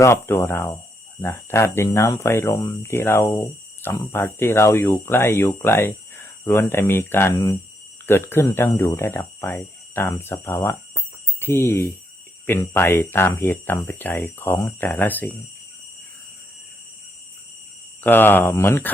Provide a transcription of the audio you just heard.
รอบตัวเรานะธาตุดินน้ำไฟลมที่เราสัมผัสที่เราอยู่ใกล้อยู่ไกล ล้วนแต่มีการเกิดขึ้นตั้งอยู่และดับไปตามสภาวะ ที่เป็นไปตามเหตุตามปัจจัยของแต่ละสิ่ง ก็เหมือน